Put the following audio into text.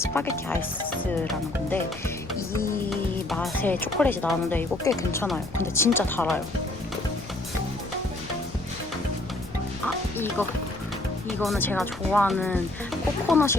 스파게티 아이스라는 건데 이 맛의 초콜릿이 나오는데 이거 꽤 괜찮아요. 근데 진짜 달아요. 아, 이거는 제가 좋아하는 코코넛이.